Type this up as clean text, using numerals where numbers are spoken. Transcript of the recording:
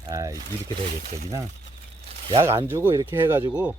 이렇게 되겠죠. 그냥 약 안 주고 이렇게 해가지고.